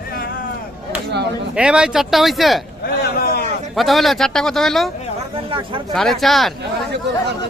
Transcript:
এ ভাই, চারটা হয়েছে? কত হলো চারটা? কত হলো? 4.5।